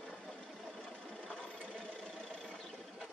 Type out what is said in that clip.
(no speech)